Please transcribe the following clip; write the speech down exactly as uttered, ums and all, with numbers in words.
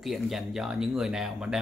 Kiện dành cho những người nào mà đam.